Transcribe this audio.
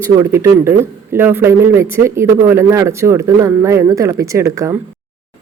കൊടുത്തിട്ടുണ്ട്. ലോ ഫ്ലെയിമിൽ വെച്ച് ഇതുപോലെ ഒന്ന് അടച്ചു കൊടുത്ത് നന്നായി ഒന്ന് തിളപ്പിച്ചെടുക്കാം.